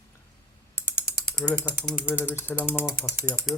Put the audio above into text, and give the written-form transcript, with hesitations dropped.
Röle takımımız böyle bir selamlama faslı yapıyor.